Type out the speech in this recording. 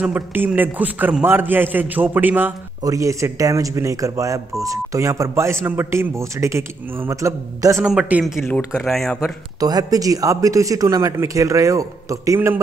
Number team ने घुस कर मार दिया इसे झोपड़ी में और ये इसे डैमेज भी नहीं कर पाया भोसड़ी। तो यहाँ पर 22 नंबर टीम भोसड़ी के मतलब 10 नंबर टीम की लूट कर रहा है यहाँ पर। तो हैप्पी जी आप भी तो इसी टूर्नामेंट में खेल रहे हो, तो टीम नंबर